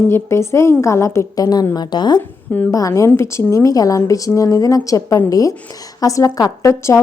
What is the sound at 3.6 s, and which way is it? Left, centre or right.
Speech, left.